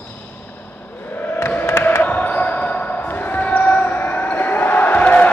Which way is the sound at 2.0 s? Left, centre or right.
Left.